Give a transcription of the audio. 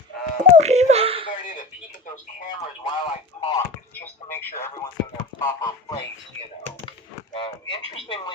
Kurwa! It's a good idea to peek at those cameras while I talk, just to make sure everyone's in their proper place. Interestingly.